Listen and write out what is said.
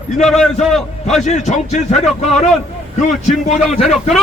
이 나라에서 다시 정치 세력화하는 그 진보당 세력들은.